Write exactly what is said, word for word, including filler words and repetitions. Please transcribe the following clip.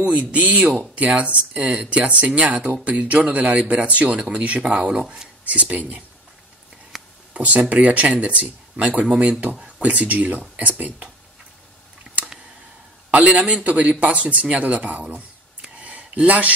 Cui Dio ti ha, eh, ti ha segnato per il giorno della liberazione, come dice Paolo, si spegne. Può sempre riaccendersi, ma in quel momento quel sigillo è spento. Allenamento per il passo insegnato da Paolo. Lascia